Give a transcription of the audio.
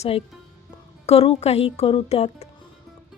करू काही करू त्यात.